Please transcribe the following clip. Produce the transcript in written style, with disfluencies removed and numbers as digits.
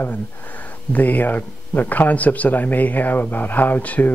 And the concepts that I may have about how to